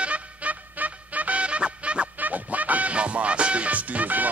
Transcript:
My mind state still blind.